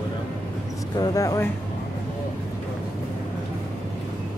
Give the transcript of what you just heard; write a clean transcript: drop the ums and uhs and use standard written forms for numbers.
Let's go that way.